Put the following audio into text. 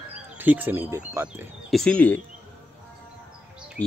ठीक से नहीं देख पाते। इसीलिए।